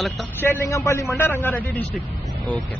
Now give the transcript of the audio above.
लगता? Serilingampally mandal, Rangareddy district. Okay.